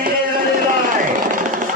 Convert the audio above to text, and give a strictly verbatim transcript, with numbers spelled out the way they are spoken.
विजय झालेला आहे.